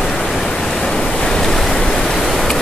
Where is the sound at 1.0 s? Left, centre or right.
Centre.